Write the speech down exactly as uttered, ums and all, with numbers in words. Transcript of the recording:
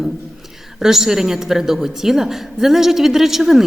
Розширення твердого тіла залежить від речовини.